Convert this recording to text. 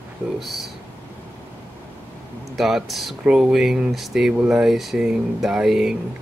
Those dots growing, stabilizing, dying.